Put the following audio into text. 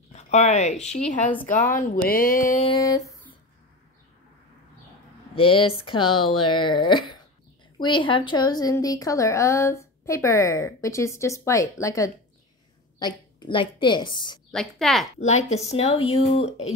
Alright, she has gone with this color. We have chosen the color of paper, which is just white, like this, like that, like the snow you